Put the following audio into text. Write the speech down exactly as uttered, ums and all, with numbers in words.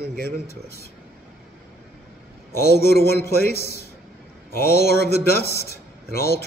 Given to us. All go to one place. All are of the dust, and all